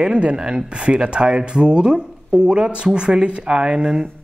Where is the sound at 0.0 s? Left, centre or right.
Right.